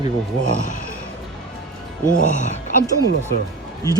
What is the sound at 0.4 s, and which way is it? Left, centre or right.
Speech, left.